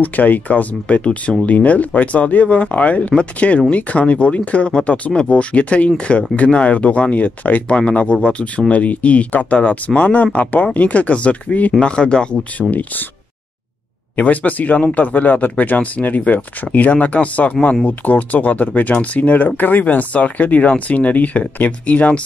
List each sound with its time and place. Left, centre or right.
0.0 s speech: left
14.1 s speech: left